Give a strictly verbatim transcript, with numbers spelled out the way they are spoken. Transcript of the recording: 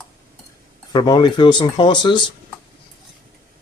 From Only Fools and Horses.